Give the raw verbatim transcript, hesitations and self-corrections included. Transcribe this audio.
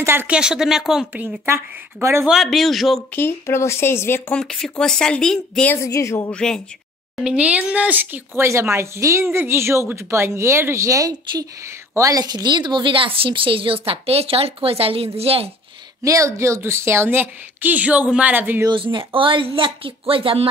O que achou da minha comprinha, tá? Agora eu vou abrir o jogo aqui pra vocês verem como que ficou essa lindeza de jogo, gente. Meninas, que coisa mais linda de jogo de banheiro, gente. Olha que lindo, vou virar assim pra vocês verem o tapete. Olha que coisa linda, gente. Meu Deus do céu, né? Que jogo maravilhoso, né? Olha que coisa maravilhosa.